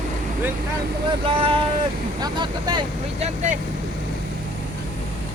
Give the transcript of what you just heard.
Welcome to my vlog! Shout out ko te, Regente.